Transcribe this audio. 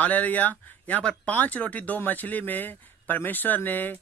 Hallelujah. यहाँ पर 5 रोटी 2 मछली में परमेश्वर ने